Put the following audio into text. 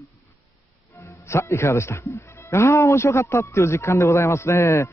さあ、いかがでした？ああ、面白かったっていう実感でございますね。